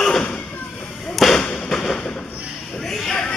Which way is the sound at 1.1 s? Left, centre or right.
Centre.